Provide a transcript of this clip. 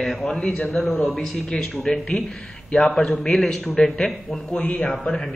only general और OBC के student ही यहाँ पर जो मेल स्टूडेंट है उनको ही यहाँ पर